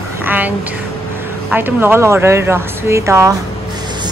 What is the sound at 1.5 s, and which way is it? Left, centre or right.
Speech, centre.